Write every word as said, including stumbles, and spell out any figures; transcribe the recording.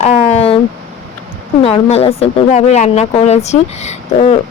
Normal আর সিম্পলভাবে রান্না করেছি। তো।